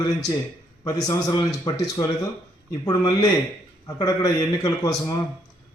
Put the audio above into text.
గురించి 10 సంవత్సరాల నుంచి పట్టించుకోలేదు. ఇప్పుడు మళ్ళీ అక్కడక్కడ ఎన్నికల కోసము.